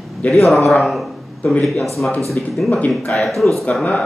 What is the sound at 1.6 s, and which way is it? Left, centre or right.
Speech, centre.